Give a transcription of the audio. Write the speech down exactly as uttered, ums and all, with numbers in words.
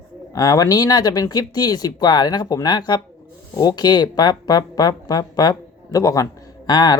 อ่าวันนี้น่าจะเป็นคลิปที่ สิบ กว่าเลยนะครับผมนะครับ โอเคปั๊บปั๊บปั๊บปั๊บปั๊บลบออกก่อนอ่า